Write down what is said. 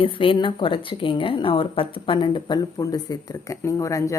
வேணுன்னா குறைச்சிக்கிங்க. நான் ஒரு 10-12 பல் பூண்டு சேர்த்துருக்கேன். நீங்கள் ஒரு 5-6.